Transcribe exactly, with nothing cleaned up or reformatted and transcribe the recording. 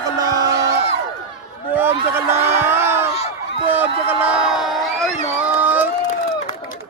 Kala. Boom sa kala. Boom sa kala. Ay no.